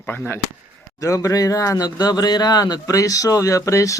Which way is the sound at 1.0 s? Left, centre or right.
Left.